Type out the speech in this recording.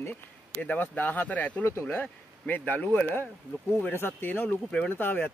ඒ දවස් 14 ඇතුළත තුල මේ දළුවල ලොකු වෙනසක් තියෙනවා, ලොකු ප්‍රවණතාවයක්.